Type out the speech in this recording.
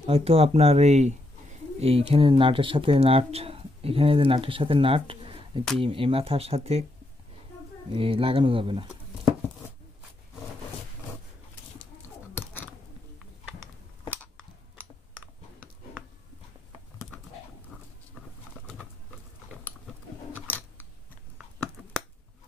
হয়তো আপনার এইখানে নাটের সাথে নাট, এখানে যে নাটের সাথে নাট, এটি এই মাথার সাথে লাগানো যাবে না।